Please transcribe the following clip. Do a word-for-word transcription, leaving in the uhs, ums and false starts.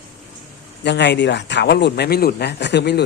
ยังไงดีล่ะ ถามว่าหลุดไหมไม่หลุดนะ เออไม่หลุด